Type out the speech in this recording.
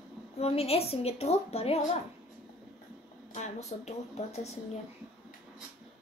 Var min SMG, droppade jag den? Nej, jag måste ha droppat SMG.